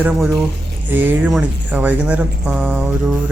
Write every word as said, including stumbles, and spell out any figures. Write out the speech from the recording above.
ഒരു ഏഴ് മണി, വൈകുന്നേരം ഒരു.